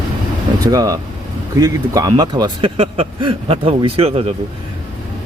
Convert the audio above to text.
제가 그 얘기 듣고 안 맡아봤어요. 맡아보기 싫어서 저도.